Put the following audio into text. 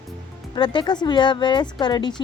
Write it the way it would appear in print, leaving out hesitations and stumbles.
प्रत्येकच वेळेस करडीची.